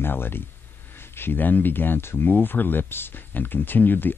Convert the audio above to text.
Melody. She then began to move her lips and continued the